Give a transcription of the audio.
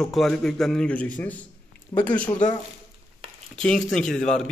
Çok kolaylıkla yüklendiğini göreceksiniz. Bakın şurada Kingston kilidi var.